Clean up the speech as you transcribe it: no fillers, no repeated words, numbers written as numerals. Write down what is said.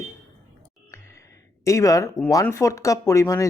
এইবার 1/4 কাপ পরিমাণে।